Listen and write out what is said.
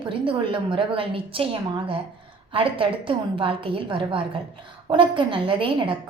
புரிந்து கொள்ளும் உறவுகள் நிச்சயமாக அடுத்தடுத்து உன் வாழ்க்கையில் வருவார்கள். உனக்கு நல்லதே நடக்கும்.